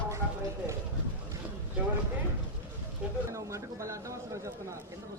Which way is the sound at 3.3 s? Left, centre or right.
Right.